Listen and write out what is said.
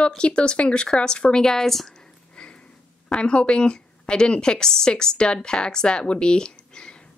Keep those fingers crossed for me, guys. I'm hoping I didn't pick 6 dud packs. That would be